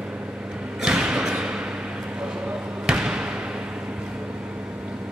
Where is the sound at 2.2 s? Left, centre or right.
Centre.